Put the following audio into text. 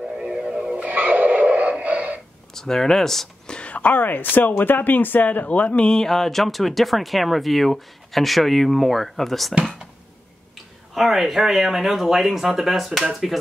So there it is. All right, so with that being said, let me jump to a different camera view and show you more of this thing. All right, here I am. I know the lighting's not the best, but that's because